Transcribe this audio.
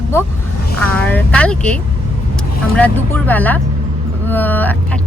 আর কালকে আমরা দুপুরবেলা।